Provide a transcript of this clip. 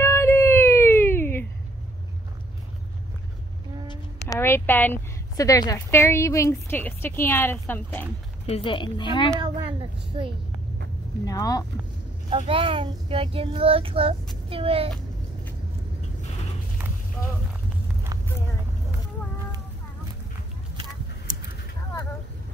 Daddy! All right, Ben. So there's a fairy wing sticking out of something. Is it in there? Somewhere around the tree. No. Oh, Ben, you're getting a little close to it. Oh. Hello.